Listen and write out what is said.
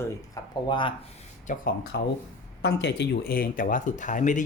ยครับ เพราะว่าเจ้าของเขาตั้งใจจะอยู่เอง แต่ว่าสุดท้ายไม่ได้